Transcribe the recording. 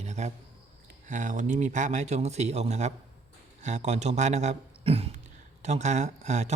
นะครับ วันนี้มีพระมาให้ชมทั้งสี่องค์นะครับ ก่อนชมพระนะครับ ช่อง